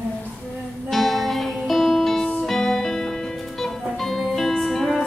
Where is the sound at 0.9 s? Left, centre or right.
Centre.